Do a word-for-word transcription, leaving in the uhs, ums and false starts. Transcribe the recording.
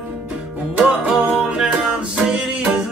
Whoa, now the city is.